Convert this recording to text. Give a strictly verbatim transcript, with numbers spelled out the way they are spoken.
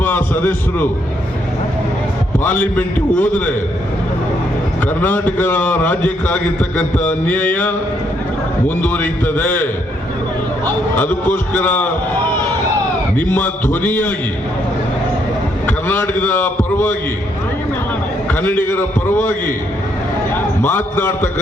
ಸದಸ್ಯರು ಪಾರ್ಲಿಮೆಂಟ್ ಹೋದ್ರೆ ಕರ್ನಾಟಕ ರಾಜ್ಯಕ್ಕಾಗಿರ್ತಕ್ಕಂಥ ಅನ್ಯಾಯ ಮುಂದುವರಿಯುತ್ತದೆ. ಅದಕ್ಕೋಸ್ಕರ ನಿಮ್ಮ ಧ್ವನಿಯಾಗಿ, ಕರ್ನಾಟಕದ ಪರವಾಗಿ, ಕನ್ನಡಿಗರ ಪರವಾಗಿ ಮಾತನಾಡ್ತಕ್ಕಂಥ.